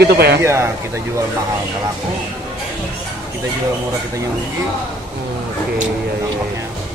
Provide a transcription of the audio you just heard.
Gitu Pak ya? Iya, kita jual mahal nggak laku, kita jual murah kita rugi. Oke, iya.